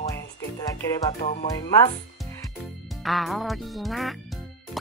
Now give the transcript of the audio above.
応援していただければと思います。あおりな。